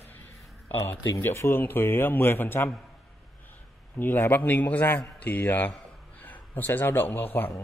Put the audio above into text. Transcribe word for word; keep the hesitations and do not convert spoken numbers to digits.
Ở tỉnh địa phương thuế mười phần trăm như là Bắc Ninh, Bắc Giang thì nó sẽ dao động vào khoảng.